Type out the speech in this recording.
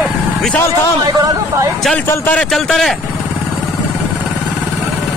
विशाल थाम, चल चलता रहे चलता रहे।